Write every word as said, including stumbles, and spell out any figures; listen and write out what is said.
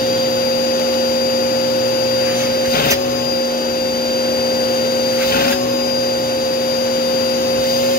(no speech)